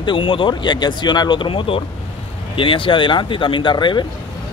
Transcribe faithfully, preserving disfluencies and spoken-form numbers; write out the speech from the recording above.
Un motor y aquí acciona el otro motor. Tiene hacia adelante y también da reverb.